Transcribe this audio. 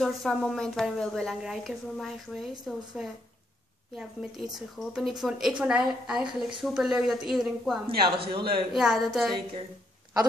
Soort van moment waarin wel belangrijker voor mij geweest. Of ja, met iets geholpen. Ik vond eigenlijk super leuk dat iedereen kwam. Ja, was heel leuk. Ja, dat, Zeker. Hadden.